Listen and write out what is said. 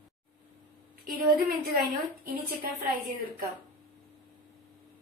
20 minute കഴിഞ്ഞു. ഇനി chicken fry ചെയ്തെടുക്കാം.